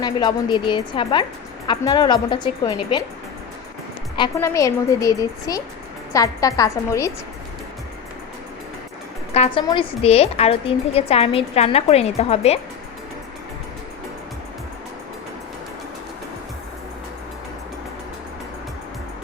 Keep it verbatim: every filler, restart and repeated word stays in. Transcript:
আমি লবণ দিয়ে দিয়েছি আবার, আপনারাও লবণটা চেক করে নেবেন। এখন আমি এর মধ্যে দিয়ে দিচ্ছি চারটা কাঁচামরিচ। কাঁচামরিচ দিয়ে আরও তিন থেকে চার মিনিট রান্না করে নিতে হবে।